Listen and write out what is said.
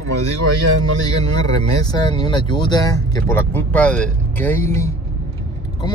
Como les digo, a ella no le llega ni una remesa, ni una ayuda, que por la culpa de Kaylee. ¿Cómo?